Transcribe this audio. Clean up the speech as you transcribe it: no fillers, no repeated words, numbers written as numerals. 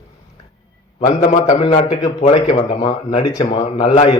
வந்தமா தமிழ்நாட்டுக்கு பொழைக்க வந்தமா, நடிச்சமா, நல்லா.